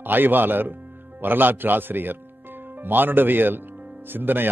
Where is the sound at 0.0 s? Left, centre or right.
Right.